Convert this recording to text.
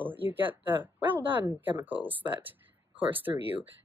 You get the well done chemicals that course through you.